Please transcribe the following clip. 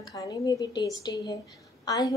खाने में भी टेस्टी है। आई।